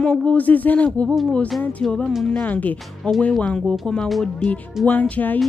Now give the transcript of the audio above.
Mubuuzizza na kububuuza nti oba munnange oweewange okomawo ddi, wankyayi.